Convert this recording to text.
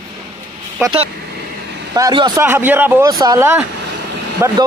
Pathar. Par yoh sa hap yarap o sala. Bad go.